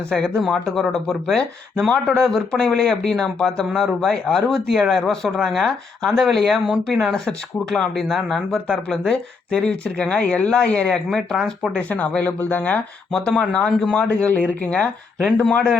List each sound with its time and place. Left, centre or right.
0.1 s speech: centre
11.7 s speech: centre
13.1 s speech: centre
14.3 s speech: left
14.7 s speech: centre